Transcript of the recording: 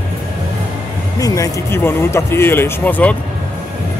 Mindenki kivonult, aki él és mozog.